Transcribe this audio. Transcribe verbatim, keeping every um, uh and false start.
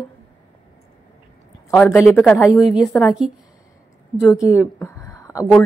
और गले पे कढ़ाई हुई हुई है इस तरह की, जो कि गोल्ड।